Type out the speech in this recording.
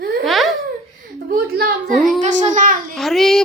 हा? भूत लांब झाले, कशाला आले? अरे.